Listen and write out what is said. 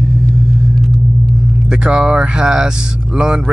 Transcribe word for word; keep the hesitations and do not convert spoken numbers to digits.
The car has long